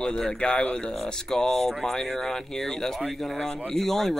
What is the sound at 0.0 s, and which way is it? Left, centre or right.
Speech, centre.